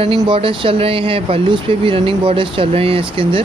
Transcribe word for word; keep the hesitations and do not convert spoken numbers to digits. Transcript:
Running borders चल रहे हैं, पल्लूस पे भी रनिंग बॉर्डर्स चल रहे हैं इसके अंदर।